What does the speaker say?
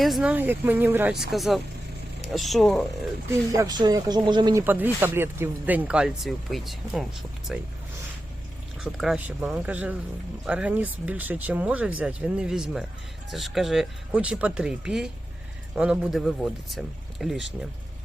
Як мені врач сказав, що ти, якщо я кажу, може, мені по дві таблетки в день кальцію пить, ну, щоб краще було. Він каже, організм більше, чим може взяти, він не візьме. Це ж, каже, хоч і по три пій, воно буде виводитися лишнє.